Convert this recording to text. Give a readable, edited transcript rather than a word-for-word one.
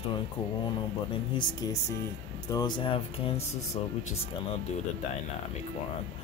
During Corona, but in his case he does have cancer, so we're just gonna do the dynamic one.